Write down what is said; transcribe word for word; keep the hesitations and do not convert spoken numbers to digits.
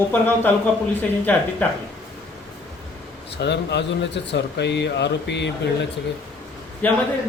कोपरगाव तालुका police स्टेशनच्या हद्दीत टाकले. साधारण अजून याच्यात सर काही आरोपी मिळण्याचं काही? यामध्ये.